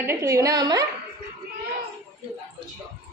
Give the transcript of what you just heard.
To you ନା ମାମା?